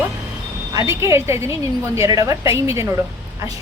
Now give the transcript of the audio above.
ಅದಕ್ಕೆ ಹೇಳ್ತಾ ಇದ್ದೀನಿ, ನಿನ್ಗೊಂದು 2 ಅವರ್ ಟೈಮ್ ಇದೆ ನೋಡು. ಅಷ್ಟು.